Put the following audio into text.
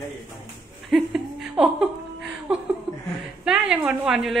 โอ้ หน้ายังอ่อนๆอยู่เลย